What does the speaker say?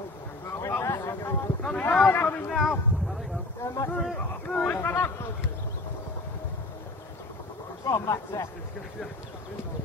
Coming now, coming now. Come on, Matt.